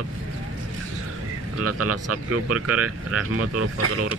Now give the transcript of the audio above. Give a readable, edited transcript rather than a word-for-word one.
अल्लाह ताला सबके ऊपर करे रहमत और फजल और।